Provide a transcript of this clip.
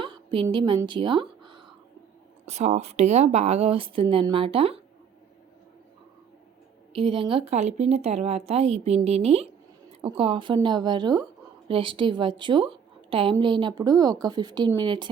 పిండి మంచిగా సాఫ్ట్గా బాగా వస్తుందన్నమాట. ఈ విధంగా కలిపిన తర్వాత ఈ పిండిని ఒక half an hour rest ఇవ్వచ్చు. టైం లేనప్పుడు ఒక 15 మినిట్స్.